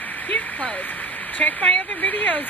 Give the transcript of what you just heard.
Cute clothes. Check my other videos.